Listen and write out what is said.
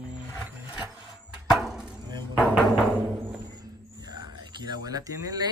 Ya, aquí la abuela tiene leña.